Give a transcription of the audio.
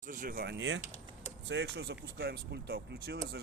Зажигання. Це якщо запускаємо з пульта, включили.